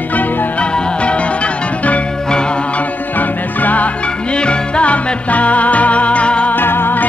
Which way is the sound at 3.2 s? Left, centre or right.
Left.